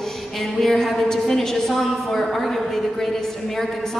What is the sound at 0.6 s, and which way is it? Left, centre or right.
A woman's voice, centre.